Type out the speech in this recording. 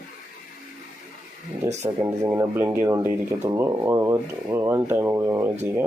Just second ഇങ്ങനെ blink ചെയ്തുകൊണ്ടേയിരിക്കത്തുള്ളൂ. One time കൂടി നമ്മൾ ചെയ്യുക.